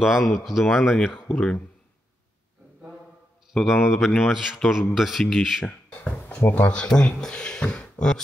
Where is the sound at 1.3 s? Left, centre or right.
Centre.